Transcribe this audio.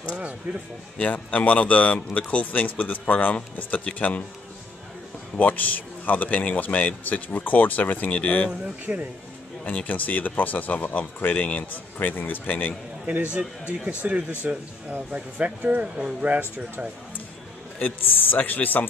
Ah, beautiful. Yeah, and one of the cool things with this program is that you can watch how the painting was made. So it records everything you do. Oh, no kidding. And you can see the process of creating this painting. And is it, do you consider this a like vector or raster type? It's actually